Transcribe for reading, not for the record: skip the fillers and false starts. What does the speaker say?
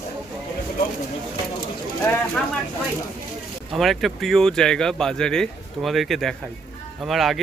আমার একটা প্রিয় জায়গা বাজারে, তোমাদেরকে দেখাই। আমার আগে।